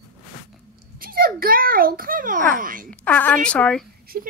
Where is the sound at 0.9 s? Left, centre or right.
Right.